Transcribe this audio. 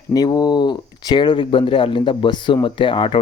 ನೀವು ಚೇಳೂರಿಗೆ ಬಂದರೆ ಅಲ್ಲಿಂದ ಬಸ್ಸು ಮತ್ತು ಆಟೋ.